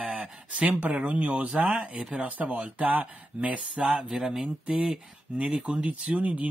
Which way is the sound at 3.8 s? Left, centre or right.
Right.